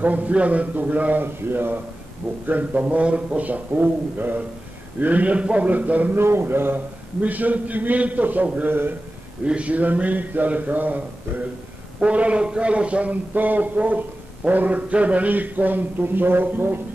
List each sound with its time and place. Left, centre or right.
0.0 s a man's voice: right
1.2 s speech: right
2.2 s a man's voice: centre
2.7 s a man's voice: right
6.1 s speech: right
7.2 s a man's voice: right
9.4 s a man's voice: right
12.0 s a man's voice: right